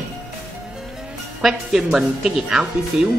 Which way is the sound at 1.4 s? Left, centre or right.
Centre.